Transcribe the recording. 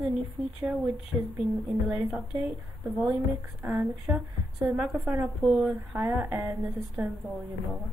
The new feature which has been in the latest update, the volume mixture. So the microphone I put higher and the system volume lower.